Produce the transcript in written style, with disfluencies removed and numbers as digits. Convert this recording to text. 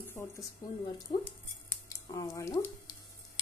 4th spoon వరకు ఆవాలు.